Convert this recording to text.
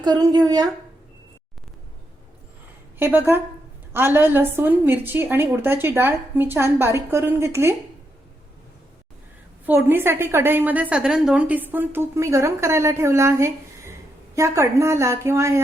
करून घेऊया. हे बघा, आलं, लसूण, मिरची आणि उडदाची डाळ मी छान बारीक करून घेतली. फोडणीसाठी कढईमध्ये साधारण 2 टीस्पून तूप मी गरम करायला ठेवलं आहे. ह्या कढणाला किंवा